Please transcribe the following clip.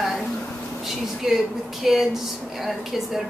She's good with kids, the kids that have